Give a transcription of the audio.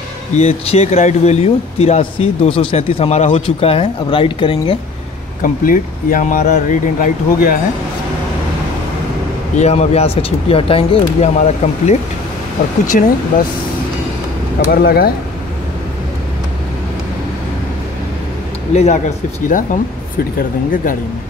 ये check right value 83237 हमारा हो चुका है। अब राइट करेंगे कंप्लीट। ये हमारा read and right हो गया है। ये हम अब यहाँ से छिपटी हटाएंगे और ये हमारा कंप्लीट। और कुछ नहीं, बस कवर लगाए, ले जाकर सिर्फ सीधा हम फिट कर देंगे गाड़ी में।